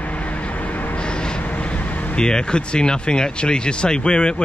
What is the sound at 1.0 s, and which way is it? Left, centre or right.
Train, left.